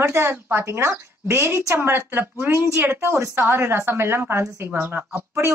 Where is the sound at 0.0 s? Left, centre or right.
Right.